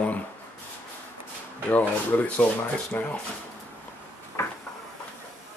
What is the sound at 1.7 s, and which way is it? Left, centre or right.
Speech, left.